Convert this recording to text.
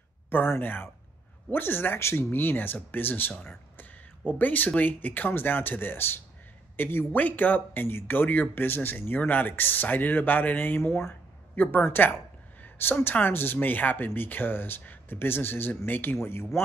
Burnout. What does it actually mean as a business owner? Well, basically, it comes down to this. If you wake up and you go to your business and you're not excited about it anymore, you're burnt out. Sometimes this may happen because the business isn't making what you want.